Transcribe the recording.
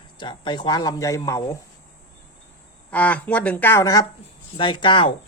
จะไปคว้านลำไยเหมา งวด19นะครับ ได้9